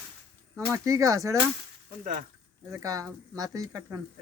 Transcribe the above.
মামা, ঠিক আছে এটা। কোনটা? এই যে মাথায় কাটবেন।